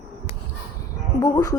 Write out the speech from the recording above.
বুবু।